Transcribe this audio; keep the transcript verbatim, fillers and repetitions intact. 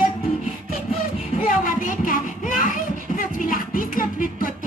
Titi, Laura Deca, Nari, je suis l'artiste le plus coté.